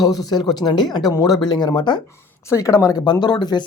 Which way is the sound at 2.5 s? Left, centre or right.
Left.